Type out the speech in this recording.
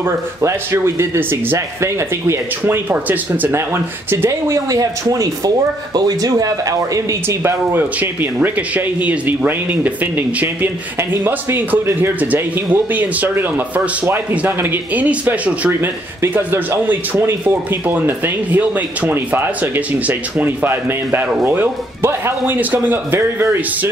Last year we did this exact thing. I think we had 20 participants in that one. Today we only have 24, but we do have our MDT Battle Royal Champion Ricochet. He is the reigning defending champion, and he must be included here today. He will be inserted on the first swipe. He's not going to get any special treatment because there's only 24 people in the thing. He'll make 25, so I guess you can say 25-man Battle Royal. But Halloween is coming up very, very soon.